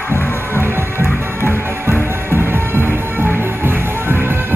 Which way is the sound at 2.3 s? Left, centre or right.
Right.